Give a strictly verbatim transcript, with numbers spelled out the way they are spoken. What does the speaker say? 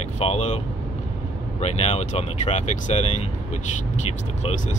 Follow. Right now it's on the traffic setting, which keeps the closest.